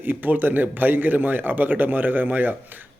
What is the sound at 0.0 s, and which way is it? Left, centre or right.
Speech, right.